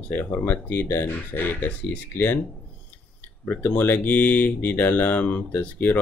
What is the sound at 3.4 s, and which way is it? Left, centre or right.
Speech, left.